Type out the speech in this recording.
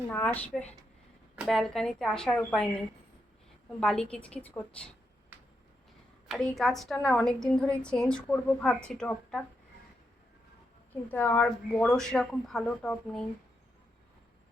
না আসবে ব্যালকানিতে আসার উপায় নেই, বালি কিচকিচ করছে। আর এই গাছটা না অনেক দিন ধরেই চেঞ্জ করব ভাবছি টবটা, কিন্তু আর বড় সেরকম ভালো টব নেই।